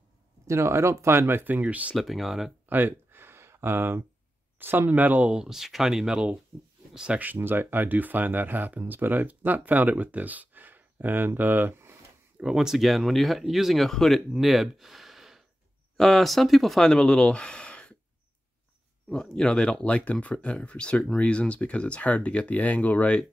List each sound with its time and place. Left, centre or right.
0.5 s speech: right; by 2.0 s centre
2.0 s speech: centre
2.7 s a sound: right
4.6 s speech: right; by 6.3 s centre
6.9 s a sound: centre
7.2 s speech: right
12.4 s speech: centre
19.3 s speech: centre